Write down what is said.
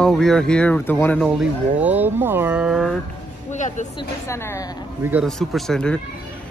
We are here with the one and only Walmart. We got the Super Center. We got a Super Center.